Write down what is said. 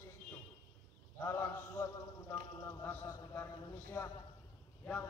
Itu dalam suatu Undang-Undang Dasar Negara Indonesia yang